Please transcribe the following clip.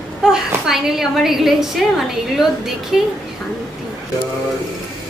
Finally আমার এগুলো এসে, মানে এগুলো দেখে শান্তি।